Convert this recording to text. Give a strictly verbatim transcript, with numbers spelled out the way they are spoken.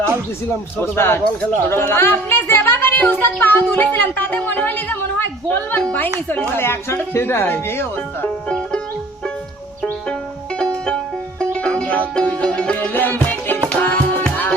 তাল দিছিলাম ছোটবেলা বল খেলা। আপনি যেবা করে উস্তাদ পা তুলেছিলেন তাতে মনে হইলে যে মনে হয় গোলবার বাইনি চলে যাবে। সেটাই। এই অবস্থা। আমরা দুইজন মিলে।